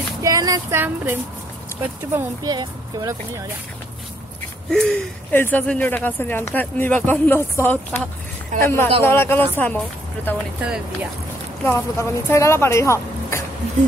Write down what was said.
Tienes hambre. Pues chúpame un pie, que me lo he comido ya. Esa señora que antes ni va con nosotras. Es más, no la conocemos. Protagonista del día. No, la protagonista era la pareja.